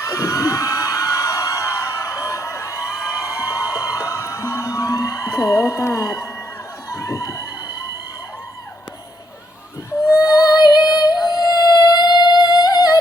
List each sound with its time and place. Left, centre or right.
0.1 s a sound: left
3.3 s music: left
6.9 s crowd: left
10.1 s music: left